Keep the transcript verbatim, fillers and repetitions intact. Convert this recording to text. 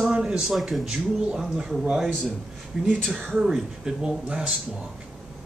Sun is like a jewel on the horizon. You need to hurry, it won't last long.